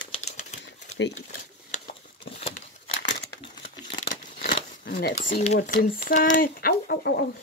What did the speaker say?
And let's see what's inside. Ow, ow, ow, ow.